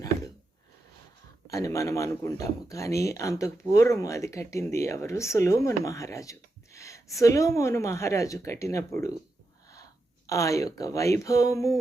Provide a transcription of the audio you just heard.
అని మనం అనుకుంటాము. కానీ అంతకు పూర్వం అది కట్టింది ఎవరు? సొలొమోను మహారాజు. సొలొమోను మహారాజు కట్టినప్పుడు ఆ యొక్క వైభవము,